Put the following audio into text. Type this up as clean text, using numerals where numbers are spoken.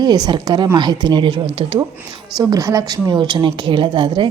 ಸರ್ಕಾರ ಮಾಹಿತಿ ನೀಡಿರುವಂಥದ್ದು. ಸೊ ಗೃಹಲಕ್ಷ್ಮಿ ಯೋಜನೆ ಹೇಳೋದಾದರೆ.